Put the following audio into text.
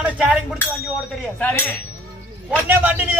Steering பிடிச்சி வண்டி ஓட தெரியாது. சரி. உடனே வண்டியில.